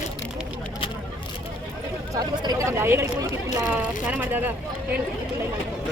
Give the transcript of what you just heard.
So ಅದಕ್ಕೋಸ್ಕರ ಇತ್ತ ಸ್ನಾನ ಮಾಡಿದಾಗ ಹೇಳು.